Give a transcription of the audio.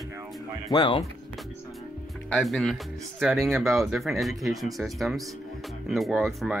Well, I've been studying about different education systems in the world for my